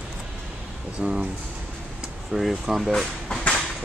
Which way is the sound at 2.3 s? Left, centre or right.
Right.